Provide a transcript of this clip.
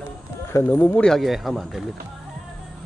너무 무리하게 하면 안 됩니다.